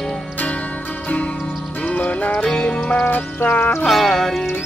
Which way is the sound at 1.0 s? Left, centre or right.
Left.